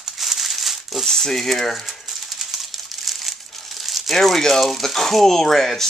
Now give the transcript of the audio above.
Let's see here. Here we go. The Cool Ranch.